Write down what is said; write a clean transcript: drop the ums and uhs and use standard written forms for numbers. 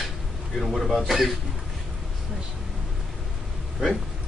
You know, what about safety? Right?